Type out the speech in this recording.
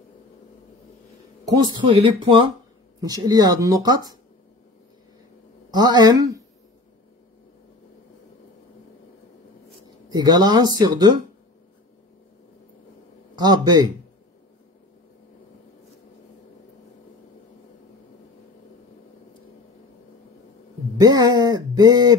Construire les points، نشئ لي هاد النقط. AM égale à 1 sur 2 AB. B.